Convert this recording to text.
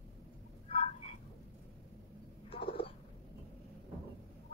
(no speech)